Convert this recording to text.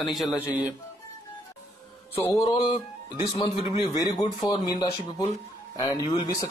नहीं चलना चाहिए। So overall this month will be very good for Mean Rashi people and you will be.